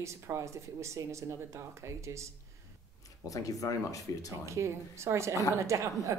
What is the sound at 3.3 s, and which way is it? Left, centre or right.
Speech, left.